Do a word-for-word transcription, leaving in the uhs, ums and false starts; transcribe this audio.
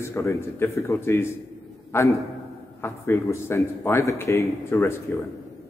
Got into difficulties, and Hatfield was sent by the king to rescue him.